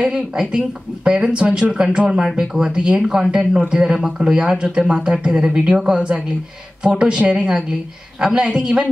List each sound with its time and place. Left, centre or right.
0.0 s speech: centre
2.7 s a woman's voice: centre